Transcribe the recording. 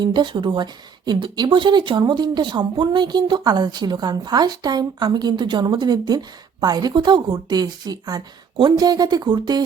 দিনটা শুরু হয়। কিন্তু এবছরের জন্মদিনটা সম্পূর্ণই কিন্তু আলাদা ছিল, কারণ ফার্স্ট টাইম আমি কিন্তু জন্মদিনের দিন বাইরে কোথাও ঘুরতে এসেছি। আর কোন জায়গাতে ঘুরতে